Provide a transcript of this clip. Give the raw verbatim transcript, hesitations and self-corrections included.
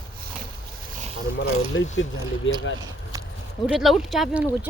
अरे मला लई पीत झाले बेकार. उठतला उठ, चहा पिऊ नको.